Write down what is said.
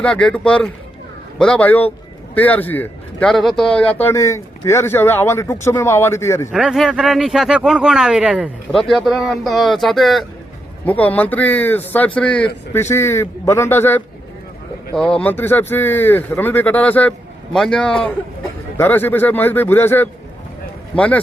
Gate ઉપર બધા ભાઈઓ તૈયાર છીએ. ત્યારે રથયાત્રાની તૈયારી છે. હવે આવવાની ટૂંક સમયમાં આવવાની તૈયારી છે. રથયાત્રાની સાથે કોણ કોણ આવી રહ્યા છે? રથયાત્રાના સાથે મંત્રી સાહેબ શ્રી પીસી બરંડા સાહેબ, મંત્રી સાહેબ શ્રી રમેશભાઈ કટારા સાહેબ, માન્ય ધારાસભ્ય સાહેબ મહેશભાઈ ભુરિયા સાહેબ, માન્ય.